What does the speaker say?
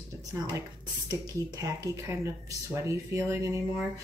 It's not like sticky, tacky kind of sweaty feeling anymore.